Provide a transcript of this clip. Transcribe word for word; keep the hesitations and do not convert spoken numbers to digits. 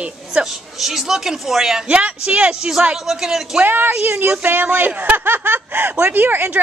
So she's looking for you. Yeah, she is. She's, like, she's not looking at the camera. Where are you, new family? Well, if you are interested.